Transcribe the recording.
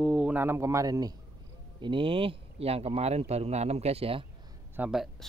Nanam kemarin nih. Ini yang kemarin baru nanam guys ya. Sampai.